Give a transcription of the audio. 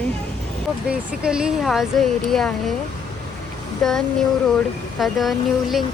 Basically हा जो area आहे, the new road का the new link.